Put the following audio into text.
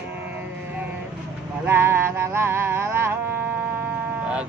La la la la.